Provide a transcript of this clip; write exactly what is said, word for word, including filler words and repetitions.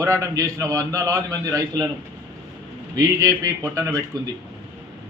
పోరాటం చేసిన వందలాది మంది రైతులను బీజేపీ పొట్టన పెట్టుకుంది.